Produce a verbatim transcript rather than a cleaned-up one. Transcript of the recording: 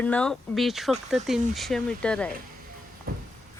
Beach फक्त तीनशे metre आहे.